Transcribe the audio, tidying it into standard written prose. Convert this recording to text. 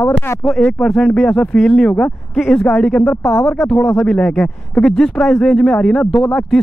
Power में आपको 1% भी ऐसा फील नहीं होगा कि इस गाड़ी के अंदर पावर का थोड़ा सा भी लैक है, क्योंकि जिस प्राइस रेंज में आ रही है ना 2,30,000।